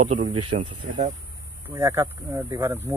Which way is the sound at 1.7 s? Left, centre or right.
Centre.